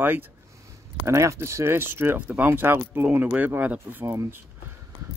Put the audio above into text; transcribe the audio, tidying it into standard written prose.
And I have to say, straight off the bounce, I was blown away by that performance.